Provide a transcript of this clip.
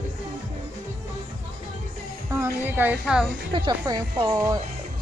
You guys have picture frame for